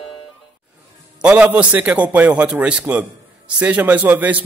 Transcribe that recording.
Olá você que acompanha o Hot Race Club. Seja mais uma vez